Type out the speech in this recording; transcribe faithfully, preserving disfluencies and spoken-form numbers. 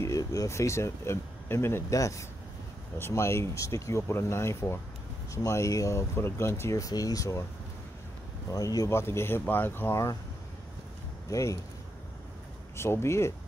uh, face a, a imminent death. Or somebody stick you up with a knife, or somebody uh, put a gun to your face, or, or you're about to get hit by a car. Hey, so be it.